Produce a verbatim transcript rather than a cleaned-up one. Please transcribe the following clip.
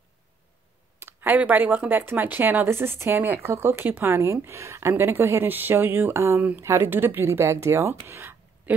Hi everybody, welcome back to my channel. This is Tammy at Coco Couponing. I'm gonna go ahead and show you um, how to do the beauty bag deal. There's